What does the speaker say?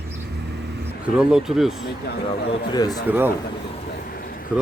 Kralla oturuyoruz. Kral'da oturuyoruz. Kral.